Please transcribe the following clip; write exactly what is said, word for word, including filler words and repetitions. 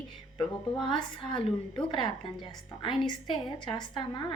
ఉపవాసాలుంటూ ప్రార్థన చేస్తాం. ఆయన ఇస్తే చేస్తామా?